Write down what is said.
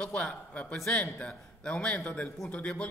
Qua rappresenta l'aumento del punto di ebollizione.